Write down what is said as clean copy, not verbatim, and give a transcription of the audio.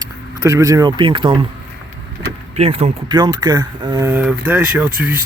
Ktoś będzie miał piękną, piękną Q5 w DS-ie oczywiście.